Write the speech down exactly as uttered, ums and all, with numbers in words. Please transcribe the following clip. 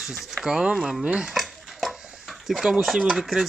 Wszystko mamy. Tylko musimy wykręcić.